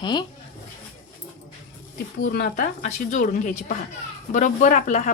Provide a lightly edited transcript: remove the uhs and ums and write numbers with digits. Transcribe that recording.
ती पूर्ण आता अशी जोडून घ्यायची. पहा, बरोबर आपला हा.